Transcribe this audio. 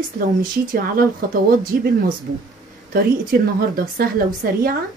لو مشيتي على الخطوات دي بالمظبوط. طريقتي النهاردة سهلة وسريعة.